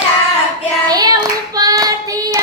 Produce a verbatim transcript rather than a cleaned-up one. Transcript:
આપ્યા. એ ઉપરથી.